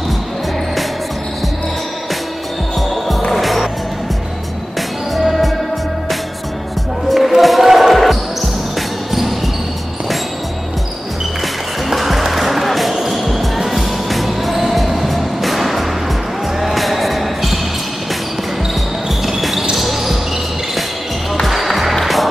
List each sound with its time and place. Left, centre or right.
3.1 s music: centre
5.1 s music: centre
7.1 s basketball bounce: centre
11.9 s music: centre
16.6 s basketball bounce: centre
19.2 s basketball bounce: centre
21.5 s music: centre